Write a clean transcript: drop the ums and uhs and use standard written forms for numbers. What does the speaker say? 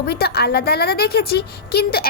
ছবি তো আলাদা আলাদা দেখেছি, কিন্তু।